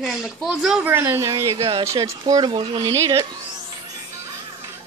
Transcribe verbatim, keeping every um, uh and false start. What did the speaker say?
And it folds over, and then there you go. So it's portable when you need it.